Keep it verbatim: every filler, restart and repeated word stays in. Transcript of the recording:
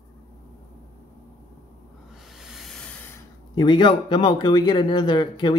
Here we go. Come on, can we get another? Can we?